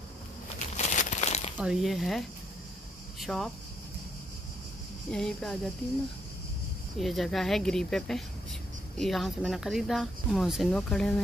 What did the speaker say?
और ये है शॉप, यहीं पे आ जाती हूँ ना। ये जगह है गिरीपे पे, यहाँ से मैंने ख़रीदा। मोहसिन वो खड़े हुए।